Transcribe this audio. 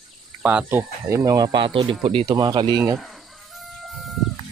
Pato. Ayun, may mga pato din po dito mga kalingap.